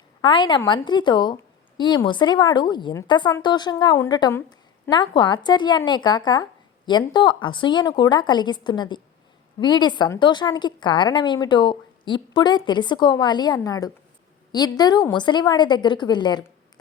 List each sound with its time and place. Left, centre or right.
0.2 s a woman's voice: centre